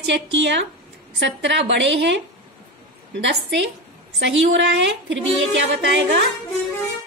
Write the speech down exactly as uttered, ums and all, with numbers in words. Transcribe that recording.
Check किया, सत्रह बड़े हैं दस से, सही हो रहा है, फिर भी ये क्या बताएगा?